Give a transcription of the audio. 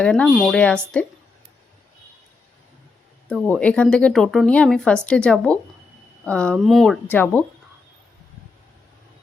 না মোড়ে আসতে। তো এখান থেকে টোটো নিয়ে আমি ফার্স্টে যাব মোড় যাব।